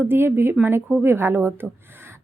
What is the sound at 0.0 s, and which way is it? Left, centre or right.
A woman's voice, right.